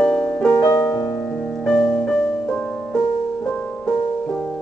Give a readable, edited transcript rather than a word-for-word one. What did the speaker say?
(no speech)